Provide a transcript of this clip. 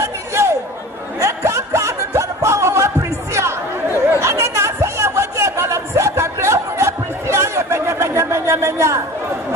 Ne yie nkanka adotɔnefo a wɔwɔ Prestea ɛne n'asɛ yɛ wɔgye galamsey kakra ehu dɛ Prestea yɛ manyamanyamanyamanya.